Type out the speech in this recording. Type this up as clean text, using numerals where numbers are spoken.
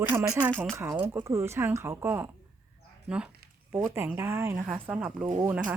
ธรรมชาติของเขาก็คือช่างเขาก็ เนาะโป๊แต่งได้นะคะสำหรับรูนะคะ